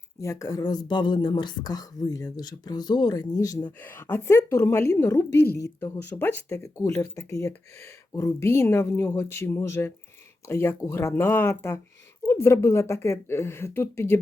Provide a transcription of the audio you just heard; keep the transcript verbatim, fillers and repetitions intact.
Як розбавлена морська хвиля, дуже прозора, ніжна. А це турмалін рубіліт, того що, бачите, колір такий, як у рубіна в нього, чи може як у граната. От зробила таке, е, тут підібрала.